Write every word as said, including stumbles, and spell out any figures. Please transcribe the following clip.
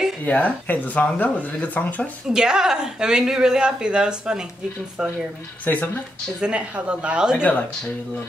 Yeah. Hey, the song though, was it a good song choice? Yeah. It made me really happy. That was funny. You can still hear me. Say something? Isn't it hella loud? I got like a little.